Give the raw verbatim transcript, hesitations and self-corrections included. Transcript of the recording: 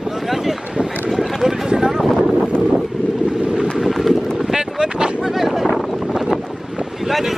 Eh, turun.